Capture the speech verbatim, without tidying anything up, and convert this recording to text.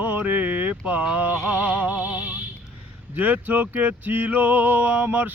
রে পাহাড়। যে চোখে ছিল আমার।